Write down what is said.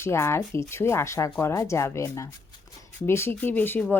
আর কিছুই আশা করা যাবে না। বেশি কি বেশি।